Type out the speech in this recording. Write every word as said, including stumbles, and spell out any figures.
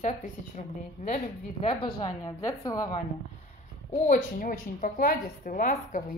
тысяч рублей. Для любви, для обожания, для целования. Очень-очень покладистый, ласковый.